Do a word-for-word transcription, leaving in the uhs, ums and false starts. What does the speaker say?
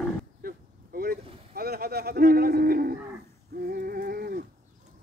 شوف هو هذا هذا هذا.